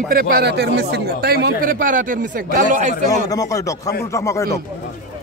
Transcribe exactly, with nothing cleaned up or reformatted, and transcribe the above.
Préparateur mystique nga tey moom, préparateur mystique gàlloo ay Loolu dama koy dog. Xam nga lu tax ma koy dog?